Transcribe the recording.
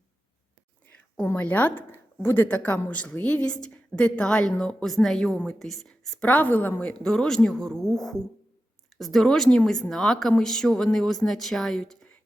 У малят буде така можливість детально ознайомитись з правилами дорожнього руху, з дорожніми знаками, що вони означають.